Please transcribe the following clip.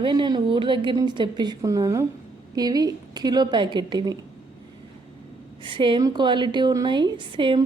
నేను ఊరు దగ్గర నుంచి తెప్పించుకున్నాను. ఇవి కిలో ప్యాకెట్. ఇవి సేమ్ క్వాలిటీ ఉన్నాయి, సేమ్.